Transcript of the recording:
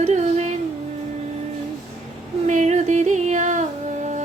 മെഴുതിരിയാ.